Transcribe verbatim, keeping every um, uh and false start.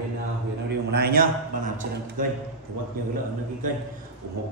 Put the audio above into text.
Huyền Audio hôm nay nhá. Bạn nào chưa đăng ký kênh thì các bạn nhớ là đăng ký kênh ủng hộ.